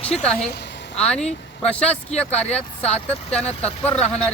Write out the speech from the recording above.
आहे आणि प्रशासकीय कार्यात सातत्यानं तत्पर राहणारे.